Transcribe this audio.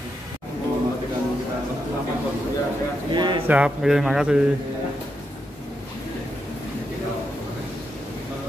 Siap, oke, makasih.